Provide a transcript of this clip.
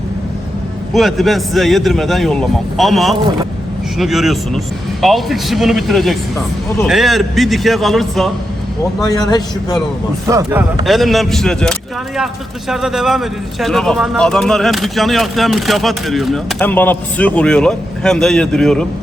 Bu eti ben size yedirmeden yollamam. Ama şunu görüyorsunuz. 6 kişi bunu bitireceksiniz. Eğer bir dike kalırsa Ondan yana hiç şüphen olmaz. Elimle pişireceğim. Dükkanı yaktık, dışarıda devam ediyoruz. İçeride Şuna bak, dumanlar. adamlar hem dükkanı yaktı hem mükafat veriyorum ya. Hem bana pusuyu kuruyorlar hem de yediriyorum.